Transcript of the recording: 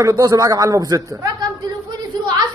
للتواصل معاك يا معلم أبو ستة. رقم تليفوني 010.